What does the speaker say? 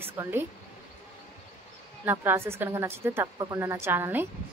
చేసుకోండి. నా ప్రాసెస్ కనుక నచ్చితే తప్పకుండా నా ఛానల్ని.